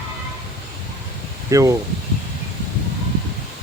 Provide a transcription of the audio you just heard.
તેઓ.